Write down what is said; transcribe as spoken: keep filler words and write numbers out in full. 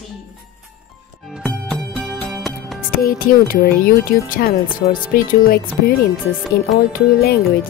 Stay tuned to our YouTube channels for spiritual experiences in all three languages.